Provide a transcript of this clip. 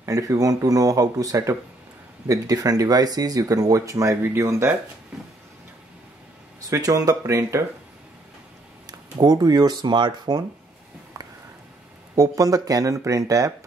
And if you want to know how to set up with different devices, you can watch my video on that. Switch on the printer. Go to your smartphone. Open the Canon Prynt app.